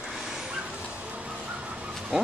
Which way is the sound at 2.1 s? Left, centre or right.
Centre.